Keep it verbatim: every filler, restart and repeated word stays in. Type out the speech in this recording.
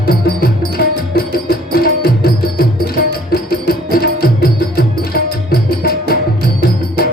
(no speech)